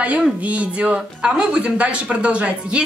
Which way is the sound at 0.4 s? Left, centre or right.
Right.